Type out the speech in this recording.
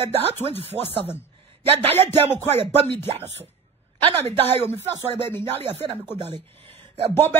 Yɛda ha 24/7. Yɛda yɛ dan mu koraa, yɛba media no so. Ɛna meda ha yi o, mefiri asɔre bɛyɛ menyale, afei na mekɔ dwale. Ɛbɔ.